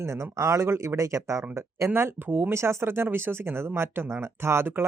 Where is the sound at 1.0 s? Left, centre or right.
Right.